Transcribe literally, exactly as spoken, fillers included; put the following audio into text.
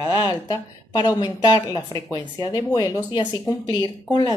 Alta para aumentar la frecuencia de vuelos y así cumplir con la